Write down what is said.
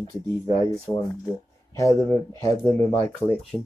To these, but I just wanted to have them in my collection.